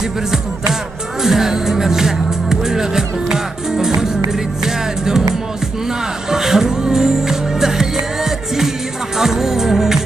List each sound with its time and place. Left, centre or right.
1.2 s music: centre
6.3 s music: centre